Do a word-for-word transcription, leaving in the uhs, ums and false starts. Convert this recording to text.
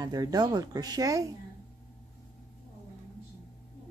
Another double crochet.